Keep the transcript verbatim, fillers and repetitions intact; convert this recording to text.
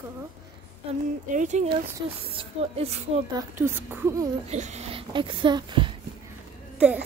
Um, everything else just for is for back to school, except this.